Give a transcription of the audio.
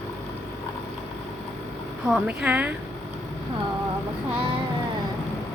หอมไหมคะ หอมค่ะ